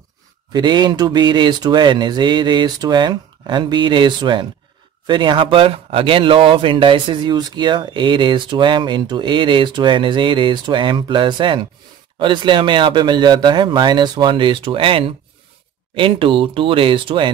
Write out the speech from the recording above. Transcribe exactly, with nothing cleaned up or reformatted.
फिर a into b raise to n is a raise to n and b raise to n. फिर यहाँ पर again law of indices use किया, a raise to m into a raise to n is a raise to m plus n, और इसलिए हमें यहाँ पे मिल जाता है minus one raise to n into two raise to n.